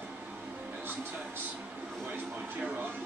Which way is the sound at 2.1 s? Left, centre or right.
Right.